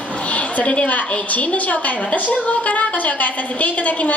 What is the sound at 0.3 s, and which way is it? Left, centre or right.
A woman's voice, left.